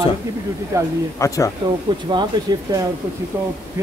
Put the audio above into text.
की भी ड्यूटी चल रही है। अच्छा। तो कुछ वहाँ पे शिफ्ट है और कुछ तो।